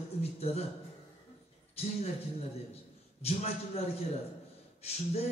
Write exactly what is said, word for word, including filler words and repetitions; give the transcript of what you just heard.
Umiddada. Kelinglar, kelinglar deymiz. Juma kunlari keladi. Shunday.